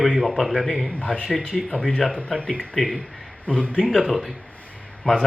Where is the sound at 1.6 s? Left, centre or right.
Left.